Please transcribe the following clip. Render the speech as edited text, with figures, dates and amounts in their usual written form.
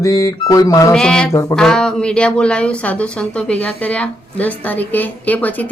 કોઈ માણસોની મેં ધરપકડ? આ મીડિયા બોલાવ્યું, સાધુ સંતો ભેગા કર્યા 10 તારીખે. એ પછી.